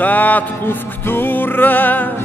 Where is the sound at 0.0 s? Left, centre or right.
Left.